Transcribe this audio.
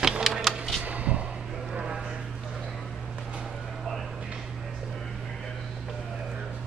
A lot of information.